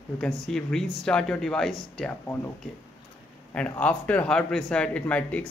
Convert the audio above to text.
You can see restart your device, tap on OK. And after hard reset, it might take